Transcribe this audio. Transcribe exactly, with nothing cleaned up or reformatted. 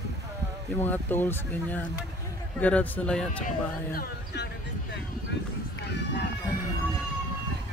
Yung mga tools, ganyan. Garage nila yan, tsaka bahay yan.